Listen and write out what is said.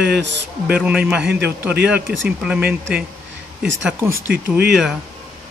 Es ver una imagen de autoridad que simplemente está constituida.